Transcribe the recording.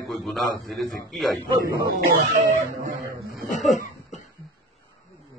کوئی گناہ زیرے سے کی آئی۔